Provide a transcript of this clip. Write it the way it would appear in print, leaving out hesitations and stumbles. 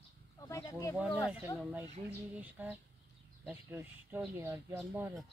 قربان شنو میگولی عشقه، دشت و شتونی یار جان مار.